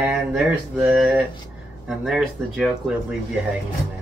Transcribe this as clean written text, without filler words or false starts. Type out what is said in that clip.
And there's the joke we'll leave you hanging with.